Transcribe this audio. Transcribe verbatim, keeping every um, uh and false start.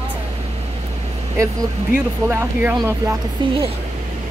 It looks beautiful out here. I don't know if y'all can see it.